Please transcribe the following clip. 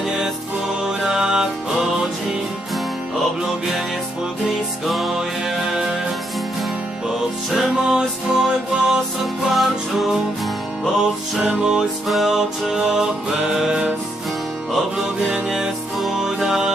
Twój nadchodzi, oblubieniec Twój blisko jest. Powstrzymuj swój głos od płaczu, powstrzymuj swe oczy od łez. Oblubieniec Twój.